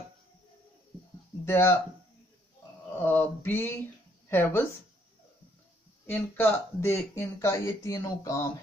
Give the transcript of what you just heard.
The beehives, इनका ये तीनों काम।